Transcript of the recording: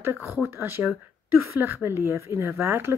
God as jou toevlug beleef en werklik.